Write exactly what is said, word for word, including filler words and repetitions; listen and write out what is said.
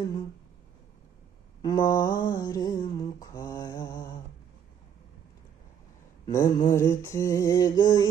नूं मार मुकाया, मैं मर ते गई।